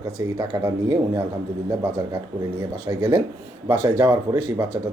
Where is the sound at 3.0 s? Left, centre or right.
Centre.